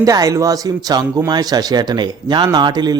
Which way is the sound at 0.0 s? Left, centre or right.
Right.